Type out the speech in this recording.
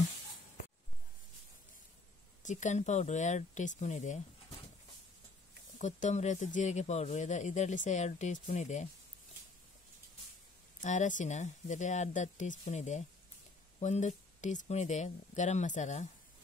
Chicken powder 2 tea spoon ಇದೆ. ಕೊತ್ತಂಬರಿ ಅಥವಾ ಜೀರಿಗೆ ಪೌಡ್ರು ಇದರಲ್ಲಿ ಸಹ 2 ಟೀ ಸ್ಪೂನ್ ಇದೆ. ಅರಶಿನ ಇದರಲ್ಲಿ ಅರ್ಧ ಟೀ ಸ್ಪೂನ್ ಇದೆ. 1 ಟೀ ಸ್ಪೂನ್ ಇದೆ ಗರಂ ಮಸಾಲ.